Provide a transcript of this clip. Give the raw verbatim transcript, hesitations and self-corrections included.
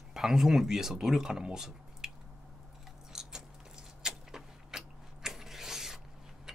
방송을 위해서 노력하는 모습.